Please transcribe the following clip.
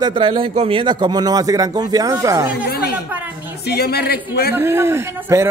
De traer las encomiendas, ¿cómo no hace gran confianza? No, solo para mí, Si yo me recuerdo. Pero